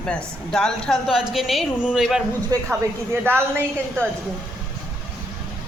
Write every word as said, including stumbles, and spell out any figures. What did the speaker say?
ব্যাস, ডাল ঠাল তো আজকে নেই। রুনুর এবার বুঝবে খাবে কি দিয়ে, ডাল নেই কিন্তু আজকে।